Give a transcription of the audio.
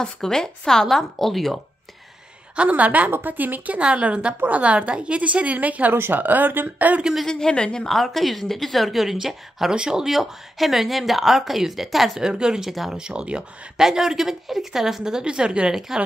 Sıkı ve sağlam oluyor. Hanımlar, ben bu patiğimin kenarlarında buralarda 7'şer ilmek haroşa ördüm. Örgümüzün hem ön hem arka yüzünde düz örgü örünce haroşa oluyor. Hem ön hem de arka yüzde ters örgü örünce de haroşa oluyor. Ben örgümün her iki tarafında da düz örgü örerek haroşa